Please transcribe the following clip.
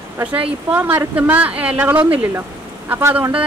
പക്ഷേ ഇപ്പോൾ മരത്തുമ്മ ഇലകളൊന്നും ഇല്ലല്ലോ. അപ്പോൾ അതുകൊണ്ട്